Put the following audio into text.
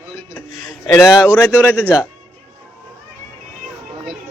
এটা উড়াইতে উড়াইতে যা।